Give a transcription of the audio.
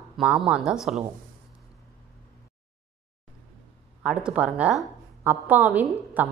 மாமான்னு தான் சொல்லுவோம். அடுத்து பாருங்கள், அப்பாவின்.